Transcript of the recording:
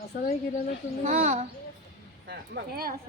असं नाही केलं ना तुम्ही. हा. हे असं.